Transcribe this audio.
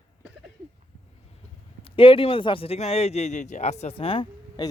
এডি মধ্যে ছাড়ছে, ঠিক না? এই যে এই যে এই যে আস্তে আস্তে, হ্যাঁ এই।